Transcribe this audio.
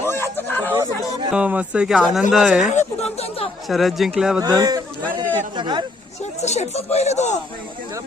मस्त की आनंद आहे शर्यत जिंकल्याबद्दल. शेटचाच पहिले तो.